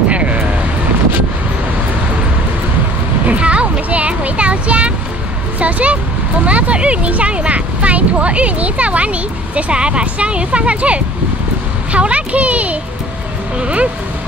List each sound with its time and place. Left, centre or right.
0.1 s vehicle: right
3.3 s a sound: right
6.4 s speech: right